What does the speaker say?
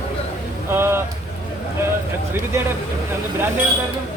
ശ്രീവിദ്യയുടെ brand എന്തായിരുന്നു?